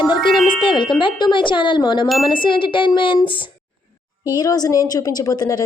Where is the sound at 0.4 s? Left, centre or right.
Left.